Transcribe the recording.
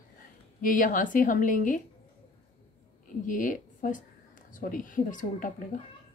ये यहाँ से हम लेंगे, ये फर्स्ट, सॉरी इधर से उल्टा पड़ेगा।